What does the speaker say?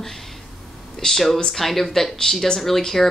Shows kind of that she doesn't really care.